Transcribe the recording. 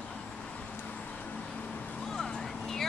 Good. Here.